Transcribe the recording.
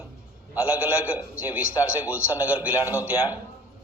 અલગ અલગ જે વિસ્તાર છે ગુલશનનગર બિલાડનો ત્યાં.